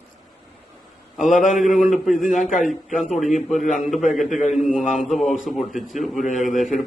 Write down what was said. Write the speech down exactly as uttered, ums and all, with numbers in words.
അള്ളാഹുടെ അനുഗ്രഹം കൊണ്ട് ഇപ്പൊ ഇത് ഞാൻ കഴിക്കാൻ തുടങ്ങി. ഇപ്പൊ ഒരു രണ്ട് പാക്കറ്റ് കഴിഞ്ഞ് മൂന്നാമത്തെ ബോക്സ് പൊട്ടിച്ച് ഒരു ഏകദേശം ഒരു.